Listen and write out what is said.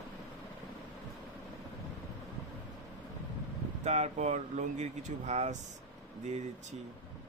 তারপর লুঙ্গির কিছু ভাঁজ দিয়ে দিচ্ছি।